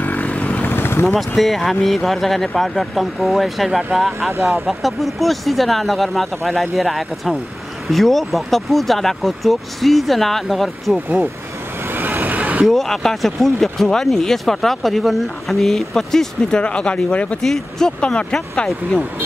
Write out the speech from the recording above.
नमस्ते, हामी घरजग्गानेपाल.com को वेबसाइटबाट आज भक्तपुरको सृजना नगरमा तपाईँलाई लिएर आएका छौँ। यो भक्तपुर जाँदाको चोक सृजना नगर चोक हो। यो आकाश पुल देख्नुभयो नि, यसबाट करिबन हामी 25 मिटर अगाडि बढेपछि चोकमा ठ्याक्क आइपुग्यौँ।